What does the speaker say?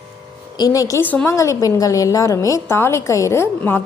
இன்றைக்கி சுமங்கலி பெண்கள் எல்லாருமே தாலி கயிறு.